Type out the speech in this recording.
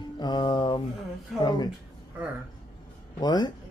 Her. What?